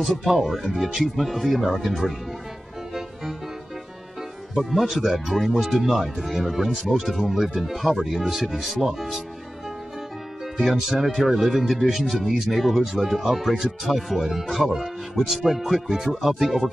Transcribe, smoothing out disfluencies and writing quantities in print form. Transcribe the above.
Of power and the achievement of the American dream. But much of that dream was denied to the immigrants, most of whom lived in poverty in the city's slums. The unsanitary living conditions in these neighborhoods led to outbreaks of typhoid and cholera, which spread quickly throughout the